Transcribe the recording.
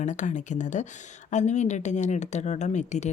കാണിക്കുന്നത്. അതിന് വേണ്ടിയിട്ട് ഞാൻ എടുത്തിട്ടുള്ള മെറ്റീരിയൽ.